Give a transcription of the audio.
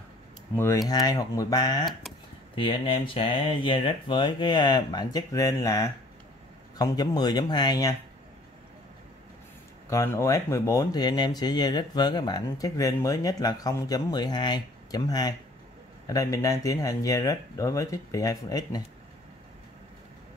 12 hoặc 13 thì anh em sẽ jailbreak với cái bản jailbreak là 0.10.2 nha. Còn OS 14 thì anh em sẽ jailbreak với cái bản jailbreak mới nhất là 0.12.2. Ở đây mình đang tiến hành jailbreak đối với thiết bị iPhone X này.